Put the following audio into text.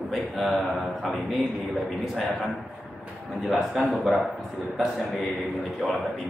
Baik, kali ini di lab ini saya akan menjelaskan beberapa fasilitas yang dimiliki oleh lab ini.